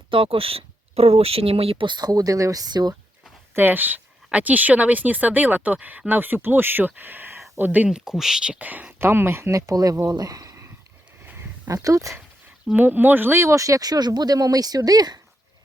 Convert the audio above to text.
Також пророщені мої посходили ось сьо теж. А ті, що навесні садила, то на всю площу один кущик. Там ми не поливали. А тут, можливо ж, якщо ж будемо ми сюди.